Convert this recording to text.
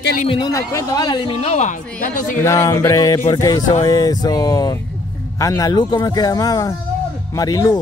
Que eliminó una cuenta, va, la eliminó, va. Sí. No, hombre, ¿por qué hizo eso? Ana Lu, ¿cómo es que llamaba? Marilú.